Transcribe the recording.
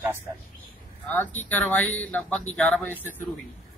आज की कार्रवाई लगभग 11 बजे से शुरू हुई।